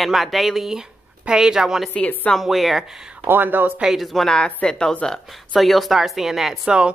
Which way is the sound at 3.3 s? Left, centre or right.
Right.